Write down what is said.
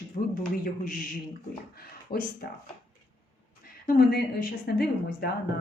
Щоб ви були його жінкою. Ось так. Ну, ми зараз не дивимось, да, на